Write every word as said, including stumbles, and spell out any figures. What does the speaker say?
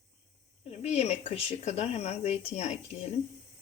Böyle bir yemek kaşığı kadar hemen zeytinyağı ekleyelim.